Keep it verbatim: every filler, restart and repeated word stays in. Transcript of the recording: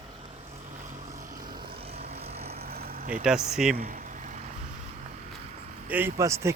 এটা সিম। এই পাশ থেকে।